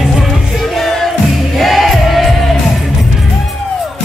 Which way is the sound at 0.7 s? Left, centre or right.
Centre.